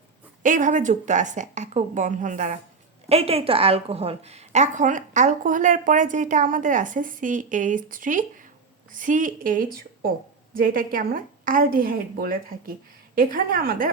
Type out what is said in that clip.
এইভাবে যুক্ত আছে একক বন্ধন দ্বারা। এইটাই তো অ্যালকোহল। এখন অ্যালকোহলের পরে যেটা আমাদের আছে CH3CHO, যেটাকে আমরা অ্যালডিহাইড বলে থাকি। এখানে আমাদের